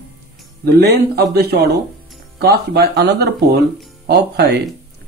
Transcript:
The length of the shadow cast by another pole of height.